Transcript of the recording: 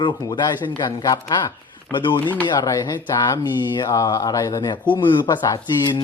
หูได้เช่นกันครับอ่ะมาดูนี่มีอะไรให้จ้ามีอะไรแล้วเนี่ยคู่มือภาษาจีน